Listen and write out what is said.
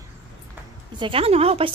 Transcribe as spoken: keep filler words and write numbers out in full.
He's like, I don't know. I hope I